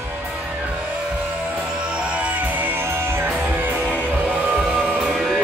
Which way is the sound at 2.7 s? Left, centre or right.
Right.